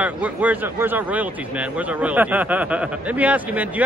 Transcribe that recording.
Where's our royalties, man? Where's our royalties? Let me ask you, man, do you